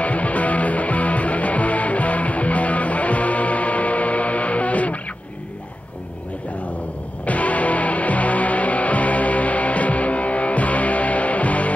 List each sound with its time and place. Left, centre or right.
0.0 s music: left
7.2 s music: left